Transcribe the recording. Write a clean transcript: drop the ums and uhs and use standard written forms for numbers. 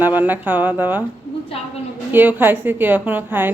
বান্না খাওয়া দাওয়া, কেউ খাইছে, কেউ এখনো খায়নি।